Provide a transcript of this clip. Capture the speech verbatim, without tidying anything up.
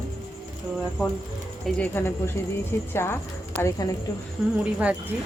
তো এখন এই যে এখানে বসিয়ে দিয়েছি চা, আর এখানে একটু মুড়ি ভাজছি।